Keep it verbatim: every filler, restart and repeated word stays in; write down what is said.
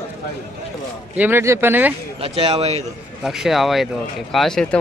ఏం రేట్ చెప్పాను ఇవి? లక్ష యాభై ఐదు. లక్ష యాభై ఐదు. ఓకే, కాస్ట్ అయితే.